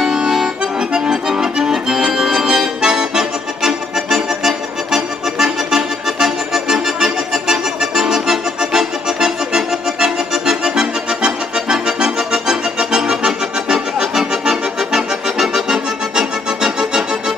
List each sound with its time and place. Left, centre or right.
0.0 s accordion: centre